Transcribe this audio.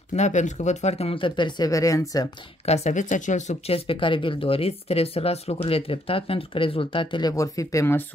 Da, pentru că văd foarte multă perseverență. Ca să aveți acel succes pe care vi-l doriți, trebuie să luați lucrurile treptat, pentru că rezultatele vor fi pe măsură.